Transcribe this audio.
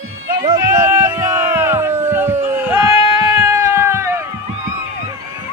लवकर या.